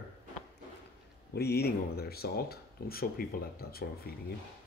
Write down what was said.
What are you eating over there? Salt? Don't show people that that's what I'm feeding you.